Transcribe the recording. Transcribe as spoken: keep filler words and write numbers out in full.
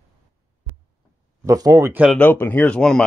Before we cut it open, here's one of my